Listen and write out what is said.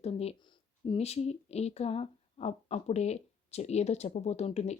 నిషి ఇక అప్పుడే ఏదో చెప్పబోతూ ఉంటుంది.